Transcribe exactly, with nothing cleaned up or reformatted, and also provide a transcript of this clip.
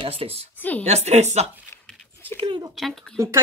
È la stessa. Sì. È la stessa. Non ci credo. C'è anche Un.